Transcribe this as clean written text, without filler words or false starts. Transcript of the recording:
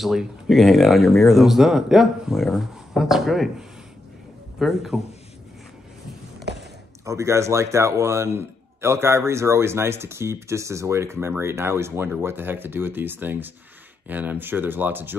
You can hang that on your mirror, though. Lose that. Yeah. Whatever. That's great. Very cool. Hope you guys like that one. Elk ivories are always nice to keep just as a way to commemorate, and I always wonder what the heck to do with these things. And I'm sure there's lots of jewelry.